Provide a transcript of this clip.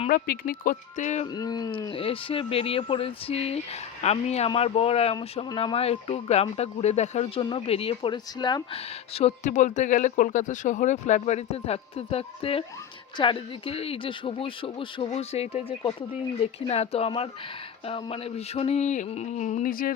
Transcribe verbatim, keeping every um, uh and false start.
আমরা পিকনিক করতে এসে বেরিয়ে পড়েছি। আমি, আমার বর আর আমার সোনামা একটু গ্রামটা ঘুরে দেখার জন্য বেরিয়ে পড়েছিলাম। সত্যি বলতে গেলে কলকাতা শহরে ফ্ল্যাট বাড়িতে থাকতে থাকতে চারিদিকে এই যে সবুজ সবুজ সবুজ, এইটা যে কতদিন দেখি না, তো আমার মানে ভীষণই নিজের।